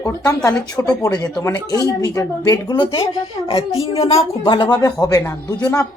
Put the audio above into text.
করতাম তাহলে ছোট পড়ে যেত, মানে এই বেডগুলোতে তিনজনা খুব ভালোভাবে হবে না, দুজনা।